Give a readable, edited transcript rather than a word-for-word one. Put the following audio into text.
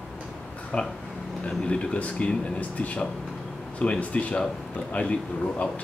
Cut an elliptical skin and then stitch up. So when you stitch up, the eyelid will roll out.